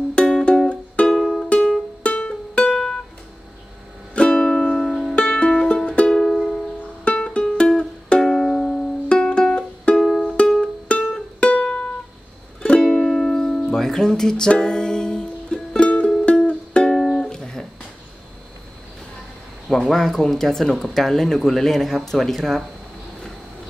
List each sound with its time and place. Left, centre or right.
0.1 s music: centre
1.2 s music: centre
1.7 s music: left
4.1 s music: left
4.8 s music: centre
5.9 s music: centre
8.6 s music: left
9.2 s music: centre
19.7 s speech: centre